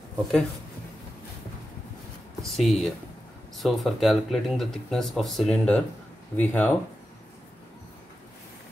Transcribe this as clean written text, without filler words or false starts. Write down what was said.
Okay, see here. So for calculating the thickness of cylinder, we have